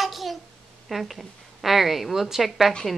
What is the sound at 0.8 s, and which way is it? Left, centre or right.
A woman's voice, centre.